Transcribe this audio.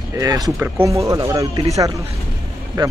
Es súper cómodo a la hora de utilizarlos. Vean.